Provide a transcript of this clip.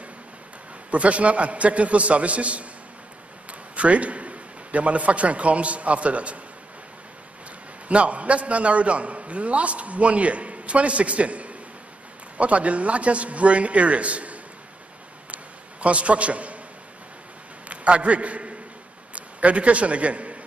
Professional and technical services, trade, then manufacturing comes after that. Now, let's now narrow down. The last 1 year, 2016, what are the largest growing areas? Construction, agric, education again.